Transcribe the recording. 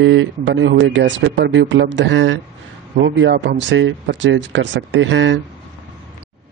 बने हुए gas paper भी उपलब्ध हैं, वो भी आप हमसे परचेज कर सकते हैं।